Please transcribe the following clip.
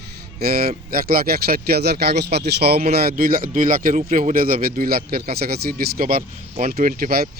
1,61,000, কাগজপাতি সহ মনে হয় 2 লাখের উপরে পড়ে যাবে, 2 লাখের কাছাকাছি। ডিসকভার 125।